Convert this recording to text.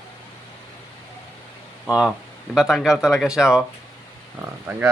Oh, di ba tanggal talaga siya, oh. Oh, tanggal.